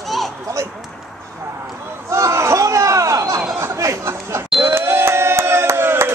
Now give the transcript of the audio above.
Volley. Corner!